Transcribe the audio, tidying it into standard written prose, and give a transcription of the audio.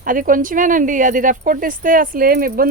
అది కొంచెమేనండి, అది రఫ్ కొట్టిస్తే అసలు ఏమి ఇబ్బంది.